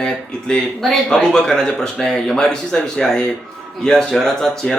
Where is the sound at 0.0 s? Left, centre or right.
Centre.